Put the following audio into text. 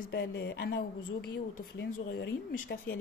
لأنا وزوجي وطفلين صغيرين مش كافية.